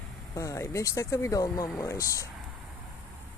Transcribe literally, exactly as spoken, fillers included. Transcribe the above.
Vay, beş dakika bile olmamış.